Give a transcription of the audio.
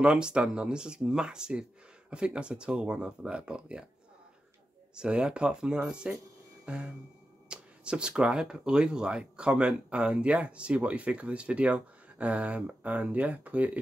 I'm standing on. This is massive. I think that's a tall one over there, but yeah. So yeah, apart from that, that's it. Subscribe, leave a like, comment, and yeah, see what you think of this video. And yeah, please,